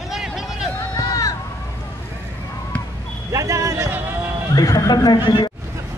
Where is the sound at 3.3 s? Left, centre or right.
Right.